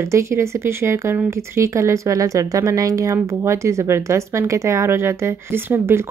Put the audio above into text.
जर्दे की recipe share करूंगी। 3 colours वाला जर्दा बनाएंगे हम, बहुत ही ज़बरदस्त बन के तैयार हो जाता है, जिसमें बिल्कुल।